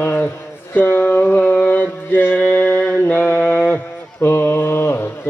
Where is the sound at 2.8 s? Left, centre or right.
Left.